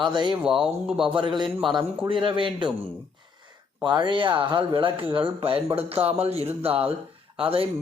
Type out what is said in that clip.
அதை வாங்குபவர்களின் மனம் குளிர வேண்டும். பழைய அகல் விளக்குகள் பயன்படுத்தாமல் இருந்தால் அதை